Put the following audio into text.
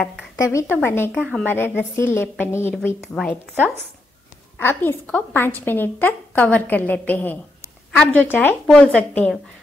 तभी तो बनेगा हमारे रसीले पनीर with white sauce. अब इसको 5 मिनट तक कवर कर लेते हैं। आप जो चाहे बोल सकते हो।